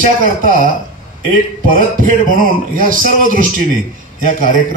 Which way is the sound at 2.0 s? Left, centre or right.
Right.